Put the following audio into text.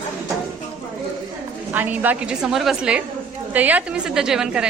आणि बाकीचे समोर बसले. तर या तुम्ही सुद्धा जेवण करायला.